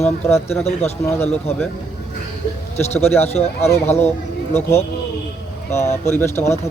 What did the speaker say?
করা হচ্ছে না, তবু 10-15 হাজার লোক হবে। চেষ্টা করি আসো আরও ভালো লোক হোক বা পরিবেশটা ভালো থাকুক।